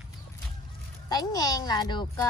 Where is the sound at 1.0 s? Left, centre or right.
Centre.